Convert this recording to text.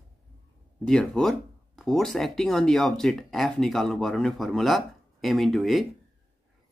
Therefore force acting on the object F निकाल्नु पर्यो भने formula m into A।